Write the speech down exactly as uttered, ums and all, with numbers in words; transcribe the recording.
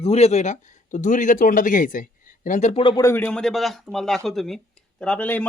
धूर येतोय ना, तो धूर इथं तोंडात घ्यायचा आहे. नंतर पुढे पुढे व्हिडिओमध्ये बघा, तुम्हाला दाखवतो मी. तर आपल्याला हे.